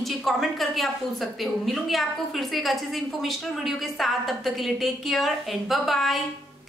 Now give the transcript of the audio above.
नीचे कमेंट करके आप पूछ सकते हो। मिलूंगी आपको फिर से एक अच्छे से इंफॉर्मेशनल वीडियो के साथ, तब तक के लिए take care and bye bye.